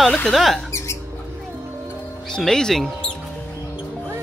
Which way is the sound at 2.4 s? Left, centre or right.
Centre.